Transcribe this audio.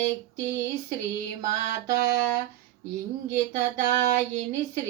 Shakti Srimata ఇంగితదాయిని Shri.